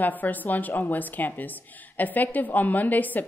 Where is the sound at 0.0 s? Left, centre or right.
Left.